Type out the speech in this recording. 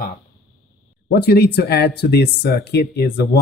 What you need to add to this kit is a